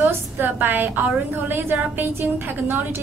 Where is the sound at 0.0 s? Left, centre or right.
Right.